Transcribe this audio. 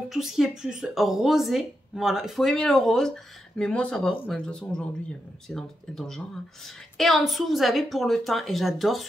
Tout ce qui est plus rosé, voilà, il faut aimer le rose. Mais moi, ça va. De toute façon, aujourd'hui, c'est dans le genre. Hein. Et en dessous, vous avez pour le teint. Et j'adore ce